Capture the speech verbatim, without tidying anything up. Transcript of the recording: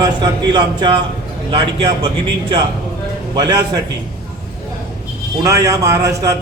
महाराष्ट्रातील आमच्या लाडक्या भगिनींच्या भल्यासाठी पुन्हा या महाराष्ट्रात.